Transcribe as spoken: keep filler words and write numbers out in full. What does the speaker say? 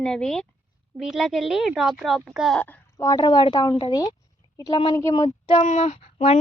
ఉన్నవి. వీటిలోకి వెళ్ళి drop డ్రాప్గా water పడుతూ ఉంటుంది. ఇట్లా మనకి మొత్తం.